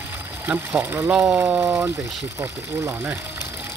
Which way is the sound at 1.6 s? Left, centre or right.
Right.